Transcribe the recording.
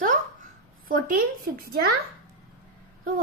तो 14 6 जा, तो।